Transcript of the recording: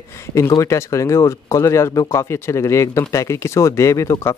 इनको भी टेस्ट करेंगे। और कलर यार मेरे को काफ़ी अच्छे लग रही है एकदम पैकेज, किसी को दे भी तो काफ़ी।